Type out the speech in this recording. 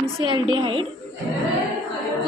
Aldehyde.